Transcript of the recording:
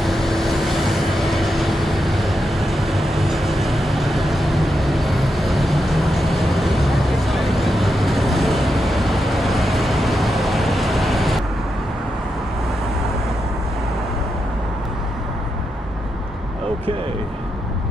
Okay.